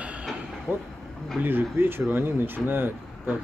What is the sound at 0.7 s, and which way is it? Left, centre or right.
Speech, right.